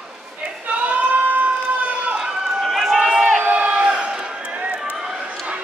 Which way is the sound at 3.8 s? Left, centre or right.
Right.